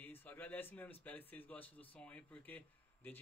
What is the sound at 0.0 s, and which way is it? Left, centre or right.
A man's voice, left.